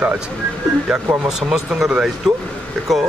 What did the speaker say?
ଅଛି। ୟାକୁ ଆମ ସମସ୍ତଙ୍କର ଦାୟିତ୍ୱ ଏକ।